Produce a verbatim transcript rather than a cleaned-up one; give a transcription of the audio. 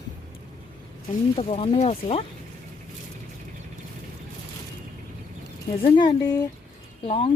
ఎంత బాగున్నాయో అసలు నిజంగా అండి. లాంగ్.